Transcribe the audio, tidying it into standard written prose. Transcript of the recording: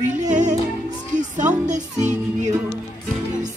Quizá un designio.